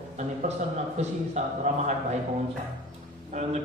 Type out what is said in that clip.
अनि प्रसन्न खुसी साथ रमाहट भएको हुन्छ। And the